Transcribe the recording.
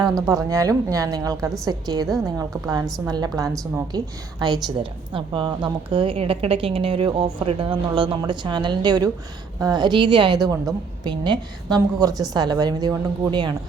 എന്ന് പറഞ്ഞാലും ഞാൻ നിങ്ങൾക്കത് സെറ്റ് ചെയ്ത് നിങ്ങൾക്ക് പ്ലാൻസ്, നല്ല പ്ലാൻസ് നോക്കി അയച്ചു തരാം. അപ്പോൾ നമുക്ക് ഇടയ്ക്കിടയ്ക്ക് ഇങ്ങനെ ഒരു ഓഫർ ഇടുക എന്നുള്ളത് നമ്മുടെ ചാനലിന്റെ ഒരു രീതി ആയതുകൊണ്ടും പിന്നെ നമുക്ക് കുറച്ച് സ്ഥലപരിമിതി കൊണ്ടും കൂടിയാണ്.